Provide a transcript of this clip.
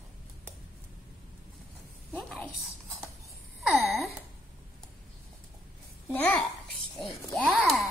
Next. Yeah. Next. Yeah.